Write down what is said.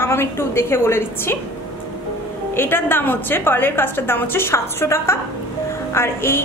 আমি একটু দেখে বলে দিচ্ছি। এটার দাম হচ্ছে, পার্লের কাজটার দাম হচ্ছে 700 টাকা। আর এই